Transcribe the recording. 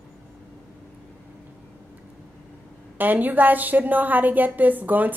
And you guys should know how to get this. Go into